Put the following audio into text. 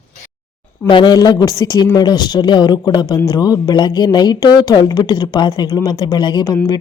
ಮನೆಯೆಲ್ಲ ಗುಡಿಸಿ ಕ್ಲೀನ್ ಮಾಡೋ ಅಷ್ಟರಲ್ಲಿ ಅವರು ಕೂಡ ಬಂದರು. ಬೆಳಗ್ಗೆ ನೈಟು ತೊಳೆದ್ಬಿಟ್ಟಿದ್ರು ಪಾತ್ರೆಗಳು, ಮತ್ತು ಬೆಳಗ್ಗೆ ಬಂದುಬಿಟ್ಟು.